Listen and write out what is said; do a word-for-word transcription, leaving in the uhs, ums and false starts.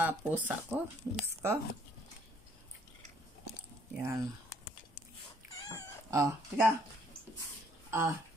Pusa ko. Diyos ko. Yan. Oh, tika. Ah.